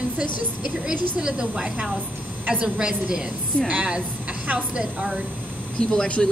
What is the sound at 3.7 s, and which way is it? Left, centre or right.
Speech, right.